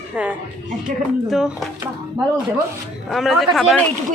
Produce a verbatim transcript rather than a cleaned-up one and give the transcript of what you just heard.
হ্যাঁ, তো ভালো বলতে বল। আমরা যে খাবার। এইটুকু।